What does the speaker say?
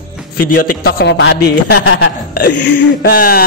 Video TikTok sama Pak Adi. Nah,